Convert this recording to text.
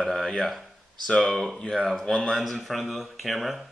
But yeah, so you have one lens in front of the camera.